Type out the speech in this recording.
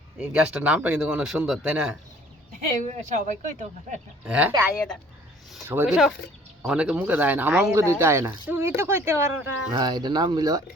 এই গাছটার নামটা কিন্তু অনেক সুন্দর, তাই না? সবাই কইতে পারে না। হ্যাঁ, আয়ে না। সবাই অনেকে মুখে দেয় না, আমার মুখে দিতে আয় না। তুমি তো কইতে পারো না। হ্যাঁ, এটার নাম হলো।